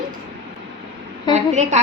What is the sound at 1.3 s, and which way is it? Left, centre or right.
Child singing, right.